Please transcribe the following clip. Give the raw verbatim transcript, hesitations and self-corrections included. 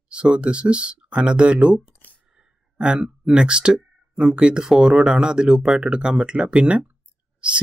So this is another loop. And next നമുക്ക് ഇത് forward ആണ്, അത് ലൂപ്പായിട്ട് എടുക്കാൻ പറ്റില്ല. പിന്നെ.